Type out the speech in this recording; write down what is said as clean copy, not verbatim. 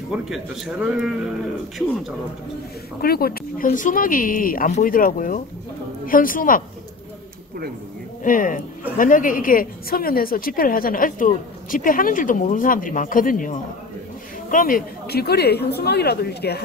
그렇게 새를 키우는 작업을 좀. 그리고 현수막이 안 보이더라고요. 현수막. 촛불행동이? 예. 만약에 이게 서면에서 집회를 하잖아요. 아직도 집회하는 줄도 모르는 사람들이 많거든요. 그러면 길거리에 현수막이라도 이렇게.